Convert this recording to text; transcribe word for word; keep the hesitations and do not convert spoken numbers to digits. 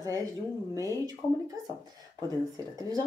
Através de um meio de comunicação, podendo ser a televisão.